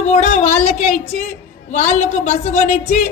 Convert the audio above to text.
కూడా వాళ్ళకే ఇచ్చి, వాళ్ళకు బస్సు కొనిచ్చి.